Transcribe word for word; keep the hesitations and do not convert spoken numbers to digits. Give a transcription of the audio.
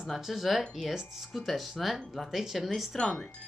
Znaczy, że jest skuteczne dla tej ciemnej strony.